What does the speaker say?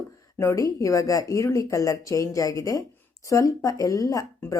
ನೋಡಿ, ಇವಾಗ ಈರುಳ್ಳಿ ಕಲರ್ ಚೇಂಜ್ ಆಗಿದೆ. ಸ್ವಲ್ಪ ಎಲ್ಲ.